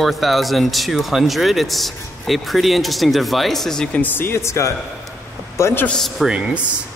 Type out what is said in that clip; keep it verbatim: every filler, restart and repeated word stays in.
four thousand two hundred. It's a pretty interesting device. As you can see, it's got a bunch of springs.